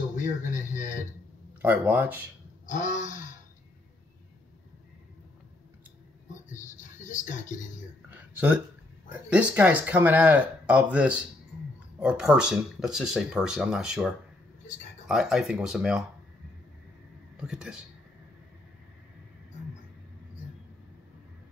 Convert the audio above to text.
So we are going to head. All right, watch. What is? How did this guy get in here? So this guy's coming out of this, or person. Let's just say person. I'm not sure. This guy I think it was a male. Look at this. Oh my. Yeah.